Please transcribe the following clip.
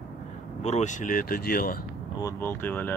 Бросили это дело. Вот болты валяются.